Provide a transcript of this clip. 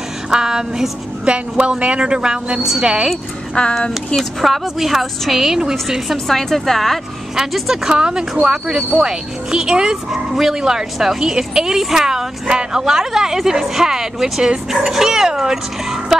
He's been well-mannered around them today. He's probably house trained. We've seen some signs of that. And just a calm and cooperative boy. He is really large though. He is 80 pounds, and a lot of that is in his head, which is huge.